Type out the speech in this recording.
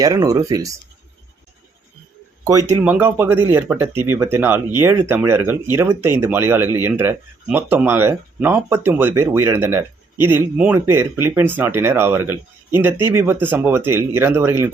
200 fils. குவைத்தில் மங்காவ் பகுதியில் ஏற்பட்ட தீ விபத்தினால் 7 தமிழர்கள், 25 மலையாளிகள் என்ற மொத்தமாக 49 பேர் உயிரிழந்தனர். இதில் 3 பேர் பிலிப்பைன்ஸ் நாட்டினர் ஆவார்கள். இந்த தீ விபத்து சம்பவத்தில் இறந்தவர்களின்